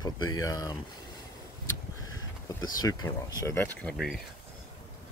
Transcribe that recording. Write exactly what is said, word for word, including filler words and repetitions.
Put the um, put the super on. So that's going to be.